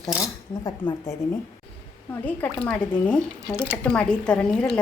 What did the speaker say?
ಥರ ಕಟ್ ಮಾಡ್ತಾಯಿದ್ದೀನಿ. ನೋಡಿ, ಕಟ್ ಮಾಡಿದ್ದೀನಿ. ನೋಡಿ, ಕಟ್ ಮಾಡಿ ಈ ಥರ ನೀರಲ್ಲಿ.